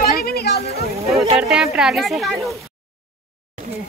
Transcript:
तो उतरते हैं ट्राली से।